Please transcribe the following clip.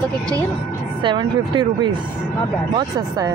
तो केक चाहिए ना? 750 रुपीज़, बहुत सस्ता है।